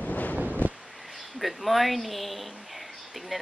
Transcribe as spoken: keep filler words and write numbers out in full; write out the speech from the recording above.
Good morning! Tignan.